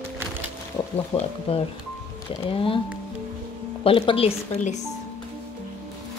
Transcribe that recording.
Allahu Akbar. Sekejap ya. Kuala Perlis, Perlis.